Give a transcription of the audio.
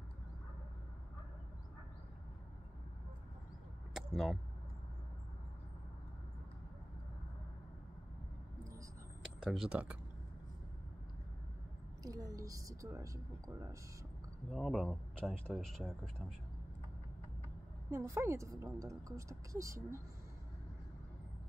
No. Nie znam. Także tak. Ile liści tu leży w ogóle, szok. Dobra, no część to jeszcze jakoś tam się... Nie no, fajnie to wygląda, tylko już tak jesień.